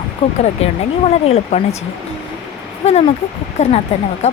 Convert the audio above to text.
കുക്കറൊക്കെ ഉണ്ടെങ്കിൽ വളരെ എളുപ്പമാണ് ചെയ്യാൻ. അപ്പോൾ നമുക്ക് കുക്കറിനകത്ത് തന്നെ വെക്കാം.